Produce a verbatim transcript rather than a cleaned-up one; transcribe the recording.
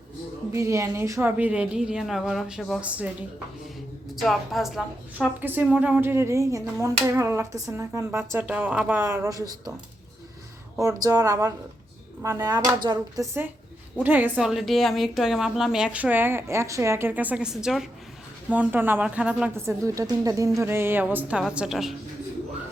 বিরিয়ানি সবই রেডি। রিয়ান আবার অফিসে box ready, chop ভাজলাম, সব কিছুই মোটামুটি রেডি। কিন্তু মনটাই ভালো লাগতেছে না, কারণ বাচ্চাটাও আবার অসুস্থ, ওর জ্বর আবার মানে আবার জ্বর উঠতেছে, উঠে গেছে অলরেডি। আমি একটু আগে মাপলাম একশো এক, একশো একের কাছাকাছি জ্বর। মন টন আবার খারাপ লাগতেছে, দুইটা তিনটা দিন ধরে এই অবস্থা বাচ্চাটার।